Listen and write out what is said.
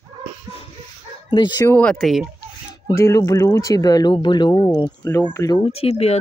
Да чего ты? Да люблю тебя, люблю, люблю тебя.